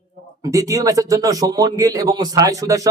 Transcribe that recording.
দ্বিতীয় ম্যাচের জন্য শুভমন গিল এবং সাই সুদর্শন।